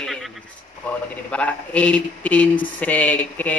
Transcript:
O, di ba? 18 seconds.